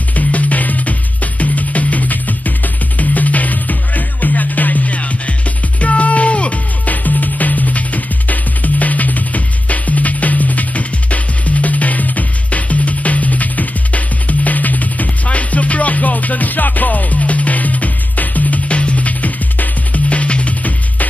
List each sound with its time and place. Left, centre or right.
0.1 s music: left
6.9 s music: left